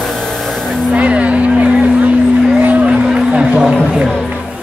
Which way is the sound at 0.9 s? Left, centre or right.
Right.